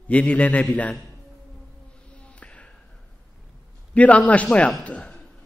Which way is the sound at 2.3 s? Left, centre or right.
Centre.